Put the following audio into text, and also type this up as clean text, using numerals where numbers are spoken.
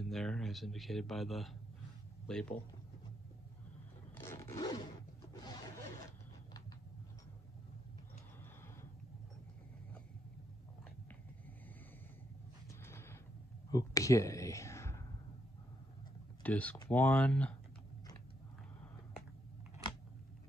In there, as indicated by the label. Okay. Disc 1.